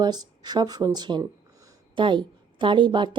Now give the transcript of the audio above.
সব শুনছেন। তাই তার এই বার্তা।